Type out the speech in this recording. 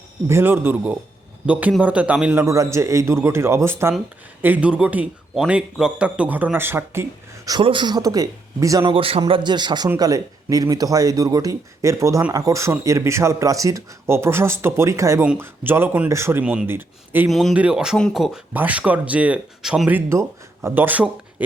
ভেলোর দুর্গ দক্ষিণ ভারতের তামিলনাড়ু রাজ্যে এই দুর্গটির অবস্থান। এই দুর্গটি অনেক রক্তাক্ত ঘটনার সাক্ষী। 1600 শতকে বিজয়নগর সাম্রাজ্যের শাসনকালে নির্মিত হয় এই দুর্গটি। এর প্রধান আকর্ষণ এর বিশাল প্রাচীর ও প্রশস্ত পরিখা এবং জলকুণ্ডেশ্বরী মন্দির। এই মন্দিরে অসংখ্য ভাস্কর্যে সমৃদ্ধ। দর্শক।